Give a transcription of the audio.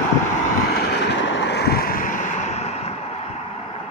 (no speech)